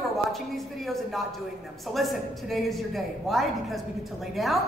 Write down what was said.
Are watching these videos and not doing them. So listen, today is your day. Why? Because we get to lay down.